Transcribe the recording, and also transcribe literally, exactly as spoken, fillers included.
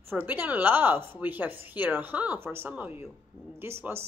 Forbidden love we have here, huh, for some of you. This was